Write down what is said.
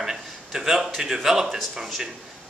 To develop this function.